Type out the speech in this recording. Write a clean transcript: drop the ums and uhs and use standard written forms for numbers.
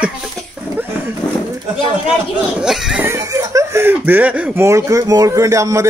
മോൾക്ക് വേണ്ടി അമ്മ.